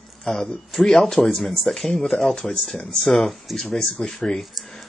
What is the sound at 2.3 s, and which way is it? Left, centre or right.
Speech, centre.